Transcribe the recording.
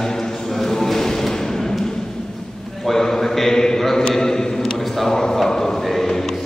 Sulla torre. Poi perché durante l'ultimo restauro hanno fatto dei